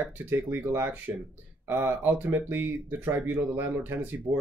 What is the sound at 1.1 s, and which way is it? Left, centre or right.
Speech, right.